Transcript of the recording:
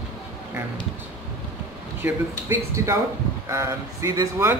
And you have to fix it out and see this one.